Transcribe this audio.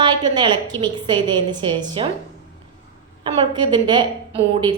നന്നായിട്ടൊന്ന് ഇളക്കി മിക്സ് ചെയ്തതിന് ശേഷം നമ്മൾക്ക് ഇതിന്റെ മൂടി.